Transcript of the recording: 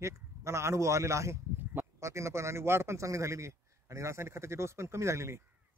एक मला अनुभव आलेला आहे. पातींना पण आणि वाढ पण चांगली झालेली आहे आणि रासायनिक खताचे डोस पण कमी झालेली आहे.